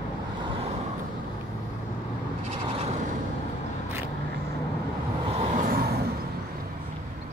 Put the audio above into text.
(no speech)